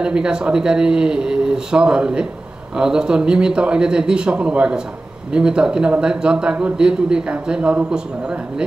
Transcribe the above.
विकास अधिकारी सरहरूले जस्तो निमित्त अहिले चाहिँ दिइसक्नु भएको छ। निमित्त किन भन्दाखेरि जनताको day to day काम चाहिँ नरोकोस् भनेर हामीले।